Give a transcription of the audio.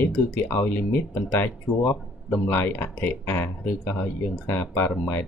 គឺគេឲ្យ limit ប៉ុន្តែជាប់តម្លៃអថេ a ឬក៏យើងថាប៉ារ៉ាម៉ែត្រ។